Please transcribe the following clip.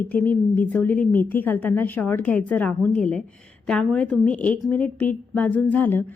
इथे मी भिजवलेली मेथी घालताना शॉर्ट घ्यायचं राहून गेलं आहे, त्यामुळे तुम्ही 1 मिनिट पीठ भाजून झालं.